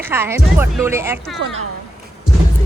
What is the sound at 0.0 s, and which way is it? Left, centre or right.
Speech, centre.